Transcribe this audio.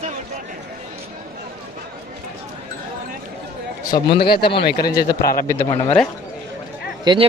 So ముందుగా అయితే మనం ఇక్కడి నుంచి అయితే ప్రారంభిద్దామండి. మరి ఏం